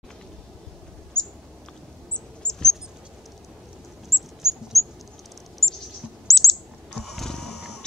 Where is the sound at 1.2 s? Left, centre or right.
Centre.